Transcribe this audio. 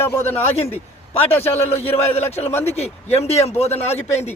బోధన ఆగింది. పాఠశాలల్లో 25 లక్షల మందికి ఎండిఎం బోధన ఆగిపోయింది.